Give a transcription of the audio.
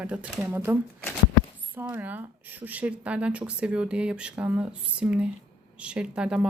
Hatırlayamadım. Sonra şu şeritlerden çok seviyor diye yapışkanlı simli şeritlerden.